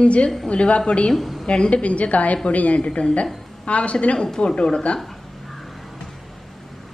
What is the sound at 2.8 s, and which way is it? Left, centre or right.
Speech, left.